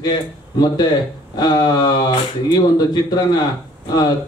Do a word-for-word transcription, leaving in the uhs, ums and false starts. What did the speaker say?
ಮತ್ತೆ ಈ ಒಂದು ಚಿತ್ರನ.